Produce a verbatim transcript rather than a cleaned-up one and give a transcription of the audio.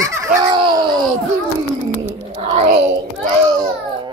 Oh! Oh! Oh!